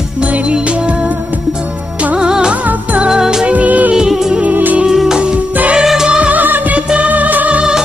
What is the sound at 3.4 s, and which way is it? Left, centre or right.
Music, right.